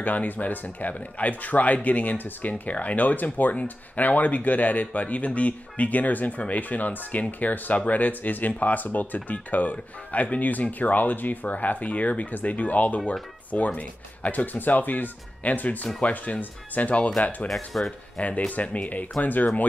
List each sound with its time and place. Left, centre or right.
0.0 s speech: left